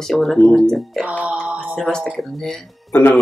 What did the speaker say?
しようもなくなっちゃって、忘れましたけどね。